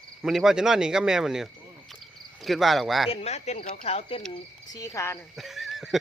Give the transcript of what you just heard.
มื้อนี้พ่อจะนอนนี่กับแม่มื้อนี้ คิดว่าดอกว่า เต้นมาเต้นขาวๆ เต้นสี่ขาน่ะ